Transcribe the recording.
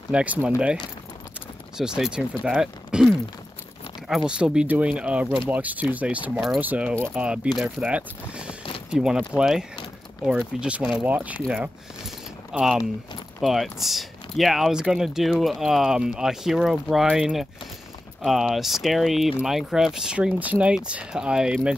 Next Monday. So stay tuned for that. I will still be doing Roblox Tuesdays tomorrow, so be there for that if you want to play or if you just want to watch, you know. But yeah, I was going to do a Herobrine scary Minecraft stream tonight. I mentioned